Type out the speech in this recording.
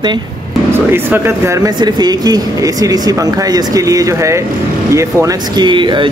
तो इस वक्त घर में सिर्फ एक ही AC-DC पंखा है, जिसके लिए जो है ये फोनेक्स की।